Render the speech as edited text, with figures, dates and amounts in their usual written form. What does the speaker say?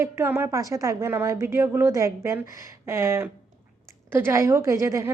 একটু আমার পাশে থাকবেন, আমার ভিডিওগুলো দেখবেন। তো যাই হোক, এই যে দেখেন।